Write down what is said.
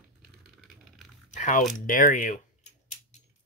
How dare you?